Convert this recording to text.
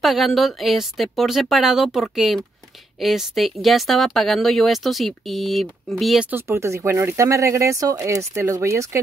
Pagando por separado porque ya estaba pagando yo estos y vi estos productos. Dije, bueno, ahorita me regreso, los voy a